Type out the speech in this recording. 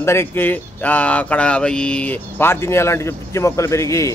అందరికీ అక్కడ ఈ పార్థినియా లాంటి పిచ్చి మొక్కలు పెరిగి.